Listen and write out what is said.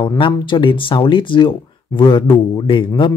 5 cho đến 6 lít rượu vừa đủ để ngâm.